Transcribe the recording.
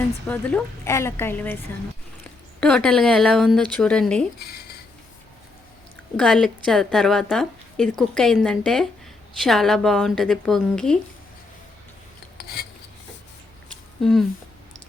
బదులు ఏలక్కాయలు వేసాను. టోటల్గా ఎలా ఉందో చూడండి. గార్లిక్ తర్వాత ఇది కుక్ అయిందంటే చాలా బాగుంటుంది పొంగి.